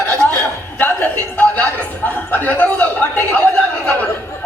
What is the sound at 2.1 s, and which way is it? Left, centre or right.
Speech, left.